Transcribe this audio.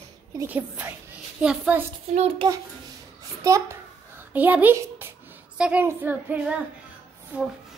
ये देखिए, यह फर्स्ट फ्लोर का स्टेप, यह अभी सेकंड फ्लोर, फिर वो।